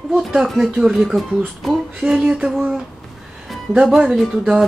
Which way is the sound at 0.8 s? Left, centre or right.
Centre.